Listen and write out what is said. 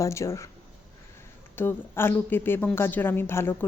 গাজর। তো আলু, পেঁপে এবং গাজর আমি ভালো করে।